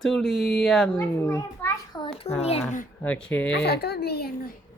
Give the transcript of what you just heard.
ทุเรียน ป้าขอทุเรียนหน่อย โอเค ป้าขอทุเรียนหน่อย